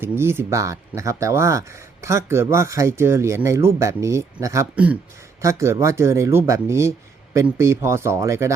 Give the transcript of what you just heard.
ถึง 20 บาทนะครับ แต่ว่าถ้าเกิดว่าใครเจอเหรียญในรูปแบบนี้นะครับ ถ้าเกิดว่าเจอในรูปแบบนี้เป็นปีพศอะไรก็ได้